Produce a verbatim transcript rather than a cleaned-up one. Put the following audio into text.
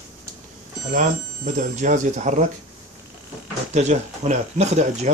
الآن بدأ الجهاز يتحرك واتجه هناك. نخدع الجهاز.